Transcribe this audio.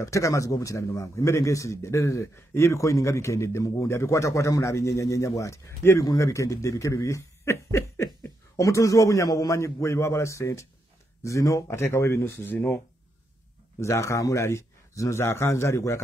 Teeka amazzi g'obukina bino mangu. Emmere ng'esiridde. Ye ebikoyini nga bikendedde mugundi, abikwatakwatamu n'abinyenyanyenya bw'ati. Ye ebigundi nga bikendedde ebikebe bi. Omutunzi w'obunyama obumanyi gwe bwabala ssente. Zino ateekawo ebinusu, zino za kamulali, zino za kanzali.